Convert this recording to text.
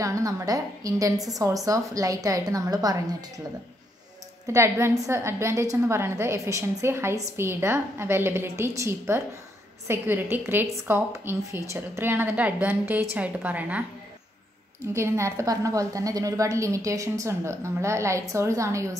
ആണ് നമ്മുടെ intense source of light ആയിട്ട് നമ്മൾ പറഞ്ഞിട്ടുള്ളത്. ഇതിന്റെ അഡ്വാൻറ്റേജ് എന്ന് പറയുന്നത് efficiency, high speed, availability, cheaper, security, great scope in future. ഇത്രയാണ് അതിന്റെ അഡ്വാൻറ്റേജ് ആയിട്ട് പറയണേ. എനിക്കിനി നേരത്തെ പറഞ്ഞ പോലെ തന്നെ ഇതിനൊരുപാട് ലിമിറ്റേഷൻസ് ഉണ്ട്. നമ്മൾ ലൈറ്റ് സോഴ്സ് ആണ് യൂസ്.